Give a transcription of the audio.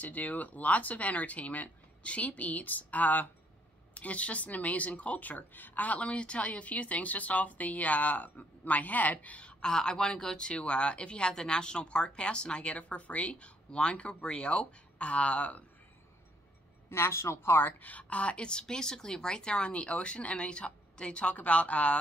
To do, lots of entertainment, cheap eats. It's just an amazing culture. Let me tell you a few things just off the my head. I want to go to, if you have the National Park Pass, and I get it for free, Juan Cabrillo National Park. It's basically right there on the ocean, and they talk about